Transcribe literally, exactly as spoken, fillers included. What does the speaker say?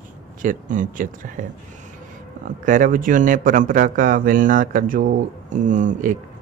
चित्र है। कैरावजियो ने परंपरा का अवहेलना कर जो एक।